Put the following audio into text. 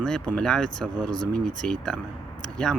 Вони помиляються в розумінні цієї теми. Я